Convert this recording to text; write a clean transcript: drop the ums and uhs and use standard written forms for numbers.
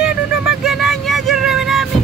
Nu መገናኛ jirra ምናምን.